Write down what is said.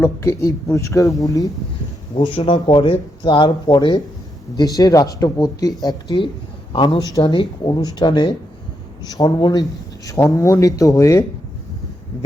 উপলক্ষে এই পুরস্কারগুলি ঘোষণা করে। তারপরে দেশের রাষ্ট্রপতি একটি আনুষ্ঠানিক অনুষ্ঠানে সম্মানিত হয়ে।